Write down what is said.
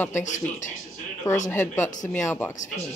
Something sweet. Frozen headbutts the Meowbox fiend.